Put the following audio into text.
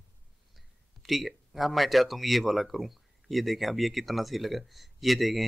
ठीक है। अब मैं चाहता हूँ ये वाला करूँ, ये देखें अब ये कितना सही लगा, ये देखें।